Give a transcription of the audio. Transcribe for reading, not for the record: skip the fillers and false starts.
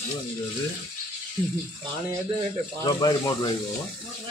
પાણી અડે ને એટલે પાણી. બહાર મોટું આવ્યો.